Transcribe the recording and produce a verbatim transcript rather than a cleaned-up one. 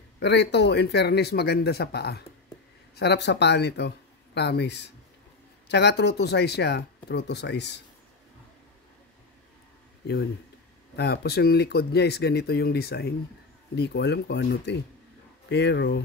Pero ito, in fairness, maganda sa paa. Sarap sa paa nito. Promise. Tsaka true to size siya. True to size. Yun. Tapos yung likod niya is ganito yung design. Hindi ko alam kung ano to eh. Pero,